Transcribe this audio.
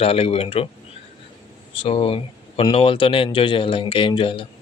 రాలేకపోయినరు. So ఉన్న వాళ్ళతోనే enjoy చేయాలి, ఇంకా ఏం చేయాలి.